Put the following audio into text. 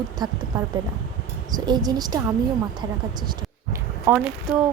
থাকতে পারবে না। সো এই জিনিসটা আমিও মাথায় রাখার চেষ্টা। অনেক তো।